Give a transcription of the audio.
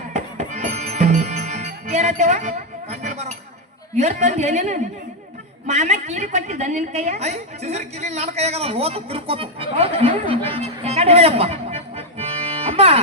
ಏನತ್ತವ? ಏರ್ತಂದ ಏನೇನು ಮಾಮ ಕೀಲಿ ಕೊಟ್ಟಿದ್ದ ನಿನ್ ಕೈಯ? ಐ ಸಿಸಿರ್ ಕಿಲಿ ನನ್ನ ಕೈಯಾಗ ಅದ, ಹೋತು ತಿರ್ಕೋತು. ಹೌದ? ಯಾಕಡೆ? ಅಪ್ಪ. ಅಮ್ಮ.